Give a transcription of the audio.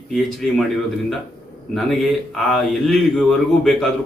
PhD ಮಾಡಿರೋದ್ರಿಂದ ನನಗೆ ಆ ಎಲ್ಲಿವರೆಗೂ ಬೇಕಾದರೂ.